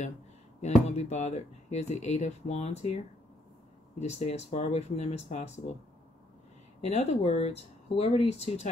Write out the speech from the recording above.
Them. You don't want to be bothered. Here's the Eight of Wands here. You just stay as far away from them as possible. In other words, whoever these two